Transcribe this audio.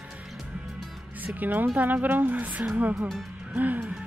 Isso aqui não tá na promoção.